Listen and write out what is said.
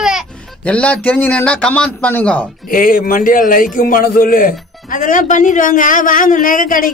எல்லாம் தெரிஞ்சுக்கணும்னா கமெண்ட் பண்ணுங்க. ஏய் மண்டியா லைக்கும் பண்ண சொல்லு. அதெல்லாம் பண்ணிடுவாங்க. வாங்க நகை கடை.